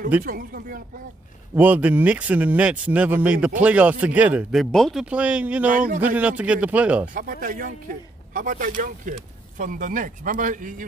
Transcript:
Who's going to be on the playoffs? Well, the Knicks and the Nets never made the playoffs together. They both are playing, you know, good enough to get the playoffs. How about that young kid? How about that young kid from the Knicks? Remember, he